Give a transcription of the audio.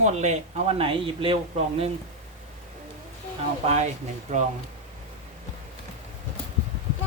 หมดเลยเอาวันไหนหยิบเร็วกล่องหนึ่ง เอาไปหนึ่งกล่อง